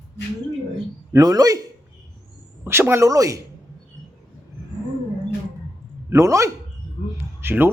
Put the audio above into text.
Luloy? Huwag sa mga luloy. Luloy? Si Luloy.